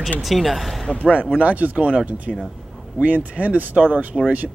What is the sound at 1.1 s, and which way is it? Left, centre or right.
Speech, right.